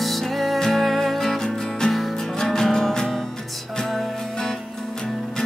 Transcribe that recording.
All the time.